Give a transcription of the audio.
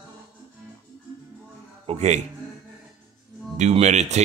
Okay. Do meditation.